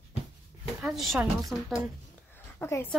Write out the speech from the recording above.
I have to show you something. Okay, so.